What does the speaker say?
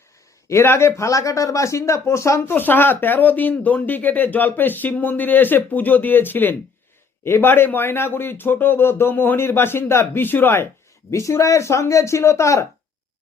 এর আগে ফালাকাটার বাসিন্দা প্রশান্ত সাহা 13 দিন দণ্ডি কেটে জল্পেশ শিব মন্দিরে এসে পুজো দিয়েছিলেন। এবারে ময়নাগুড়ির ছোট দোমোহনীর বাসিন্দা বিশু রায়ের সঙ্গে ছিল তার।